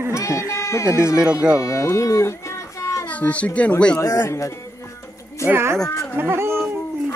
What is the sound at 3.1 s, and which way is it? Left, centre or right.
Speech, left.